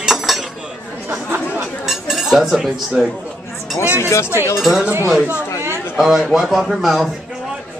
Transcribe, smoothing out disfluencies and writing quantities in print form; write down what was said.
That's a big steak. I want to see Gus take Clear the plate. All right, wipe off your mouth.